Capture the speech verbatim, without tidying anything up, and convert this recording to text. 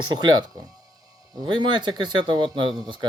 Шухлядку. Виймається касета, от натискаємо.